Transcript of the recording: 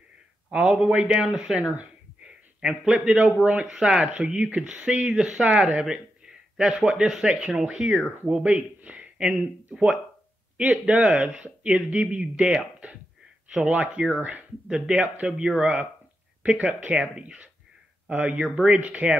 all the way down the center and flipped it over on its side so you could see the side of it, that's what this sectional here will be. And what it does is give you depth. So like the depth of your pickup cavities, your bridge cavities.